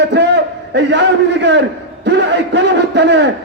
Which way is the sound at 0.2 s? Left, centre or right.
Right.